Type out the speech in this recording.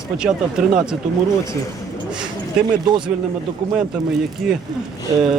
Розпочата в 2013 році тими дозвільними документами, які